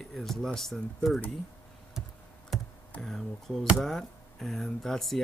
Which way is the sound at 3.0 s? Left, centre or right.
Centre.